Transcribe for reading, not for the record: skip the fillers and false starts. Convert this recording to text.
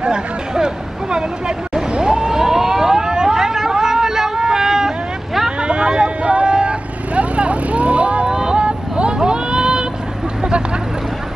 Kom maar, we blijven. En nou gaan we lopen. Ja, we gaan lopen. Lopen. Hop, hop, hop.